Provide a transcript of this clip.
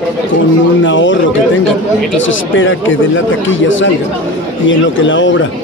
Con un ahorro que tenga. Entonces espera que de la taquilla salga y en lo que la obra.